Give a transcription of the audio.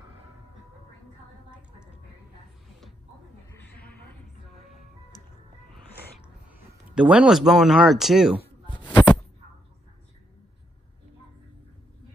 The wind was blowing hard too.